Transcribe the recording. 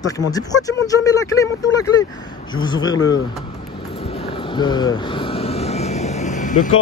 Qui m'ont dit pourquoi tu montes jamais la clé, monte-nous la clé. Je vais vous ouvrir le coffre.